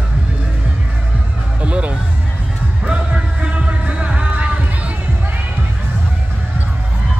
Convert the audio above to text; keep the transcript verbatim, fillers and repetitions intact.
A little.